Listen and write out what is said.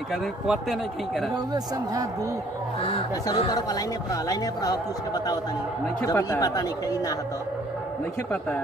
पते नहीं कहीं करा। रउवे समझा दी। अच्छा रुको रुको, लाइने पर रहो, पूछ के बताओ तनी। जब ई नइखे पता। पता नहीं है, ई ना है तो। नहीं पता।